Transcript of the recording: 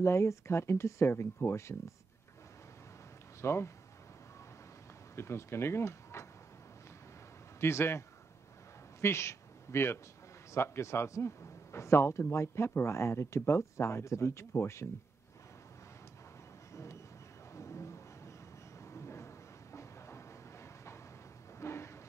Fillet is cut into serving portions. So, wird uns genügen. Diese Fisch wird gesalzen. Salt and white pepper are added to both sides of each portion.